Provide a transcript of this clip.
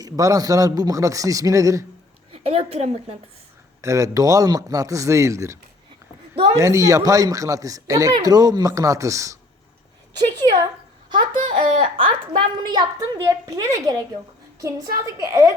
Baran, sana bu mıknatısın ismi nedir? Elektromıknatıs. Evet, doğal mıknatıs değildir. Doğal Yani yapay mıknatıs, elektromıknatıs. Çekiyor. Hatta artık ben bunu yaptım diye pile de gerek yok. Kendisi artık bir